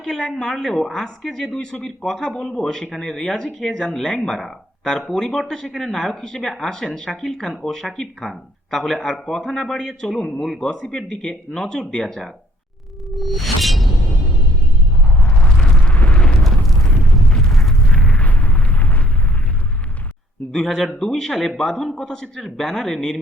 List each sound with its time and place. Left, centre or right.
0.0 s speech: centre
13.1 s a sound: centre
15.2 s eruption: left
15.4 s a sound: centre
16.0 s eruption: left
17.0 s a sound: centre
17.7 s eruption: centre
20.5 s speech: centre
21.9 s speech: centre